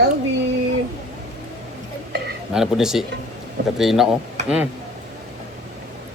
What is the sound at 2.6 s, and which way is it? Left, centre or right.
Speech, centre.